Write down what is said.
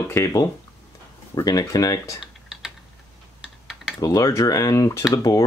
Cable. We're going to connect the larger end to the board.